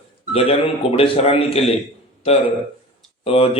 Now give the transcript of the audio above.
गजानन कोबडे सरांनी केले. तर.